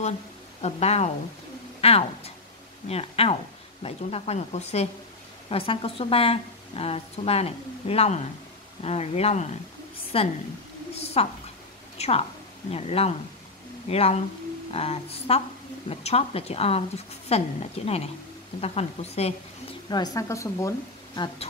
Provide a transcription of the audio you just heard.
Luôn. About, out, out. Vậy chúng ta khoanh vào câu C. Rồi sang câu số 3, số 3 này, long, long, sun, sock, chop, long, long, sock mà chop là chữ O, sun là chữ này này. Chúng ta khoanh vào câu C. Rồi sang câu số 4.